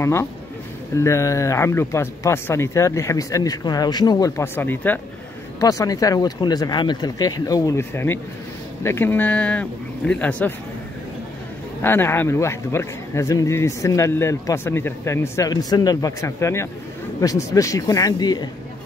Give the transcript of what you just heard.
عملوا pass sanitaire. اللي حاب يسألني شكون وشنو هو ال pass sanitaire، pass sanitaire هو تكون لازم عامل تلقيح الأول والثاني، لكن للأسف أنا عامل واحد برك، لازم نستنى ال pass sanitaire الثاني، نستنى ال vaccin الثانية باش يكون عندي.